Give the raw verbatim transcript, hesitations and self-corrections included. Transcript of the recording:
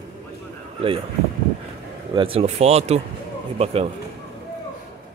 Olha aí, ó. Galera tirando foto. Olha que bacana.